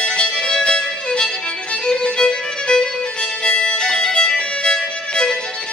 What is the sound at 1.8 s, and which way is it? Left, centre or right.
Violin, left.